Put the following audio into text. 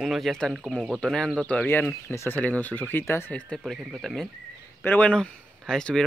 Unos ya están como botoneando todavía, le está saliendo sus hojitas, este por ejemplo también. Pero bueno, ahí estuvieron.